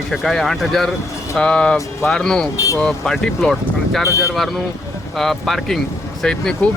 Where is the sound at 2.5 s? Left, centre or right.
Left.